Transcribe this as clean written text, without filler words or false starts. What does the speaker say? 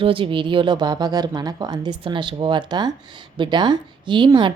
రోజు వీడియోలో బాబాగారు మనకు అందిస్తున్న శుభవార్త, బిడ్డ ఈ మాట.